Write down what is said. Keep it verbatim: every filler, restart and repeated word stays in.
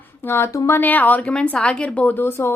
ಆ, ತುಂಬಾನೇ ಆರ್ಗ್ಯುಮೆಂಟ್ಸ್ ಆಗಿರ್ಬೋದು. ಸೊ.